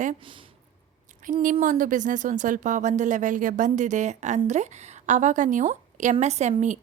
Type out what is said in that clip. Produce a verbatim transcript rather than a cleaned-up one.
ನಿಮ್ಮ ಒಂದು ಬಿಸ್ನೆಸ್ ಒಂದು ಸ್ವಲ್ಪ ಒಂದು ಲೆವೆಲ್ಗೆ ಬಂದಿದೆ ಅಂದರೆ ಆವಾಗ ನೀವು M S M E.